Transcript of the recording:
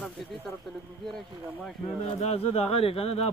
چې دې طرف ته لږ اوږې راشي، دا ماشي. نه، دا زه دا غلې کنه دا.